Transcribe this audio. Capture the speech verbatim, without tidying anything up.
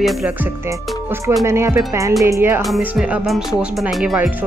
भी आप रख सकते हैं। उसके बाद मैंने यहाँ पे पैन ले लिया। हम इसमें अब हम सॉस बनाएंगे, वाइट सॉस।